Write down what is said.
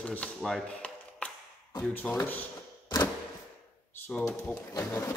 Is like new toys. So, oh, we have.